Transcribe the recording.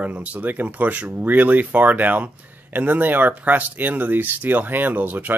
In them, so they can push really far down, and then they are pressed into these steel handles, which I